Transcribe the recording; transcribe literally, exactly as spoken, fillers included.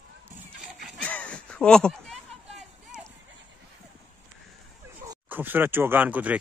ओह खूबसूरत चौगान को देख।